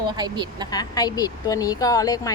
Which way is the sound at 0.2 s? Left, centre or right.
Centre.